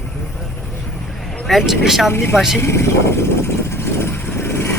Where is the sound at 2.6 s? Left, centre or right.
Left.